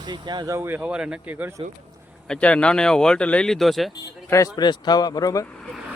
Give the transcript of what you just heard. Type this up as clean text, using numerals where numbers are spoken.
પછી ક્યાં જવું એ સવારે નક્કી કરશું. અત્યારે નાનો એવો હોલ્ટ લઈ લીધો છે ફ્રેશ ફ્રેશ થવા, બરોબર.